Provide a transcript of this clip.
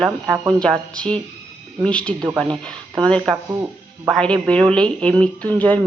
এখন যাচ্ছি মিষ্টির দোকানে। তোমাদের কাকু বাইরে বেরোলেই এই মৃত্যুঞ্জয়ের।